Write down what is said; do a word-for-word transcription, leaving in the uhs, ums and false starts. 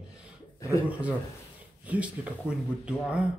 Дорогой Хазрат, есть ли какой-нибудь дуа,